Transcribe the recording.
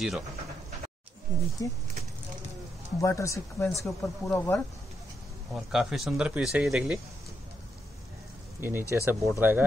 ये देखिए water sequence के ऊपर पूरा वर्क और काफी सुंदर पीस है ये देख ली। ये नीचे ऐसा बॉर्डर आएगा।